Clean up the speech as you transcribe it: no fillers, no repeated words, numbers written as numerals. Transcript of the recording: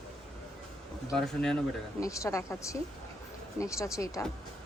1299 টাকা। নেক্সটটা দেখাচ্ছি। নেক্সট আছে এটা।